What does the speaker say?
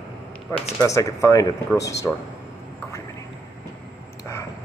But it's the best I could find at the grocery store. Criminy.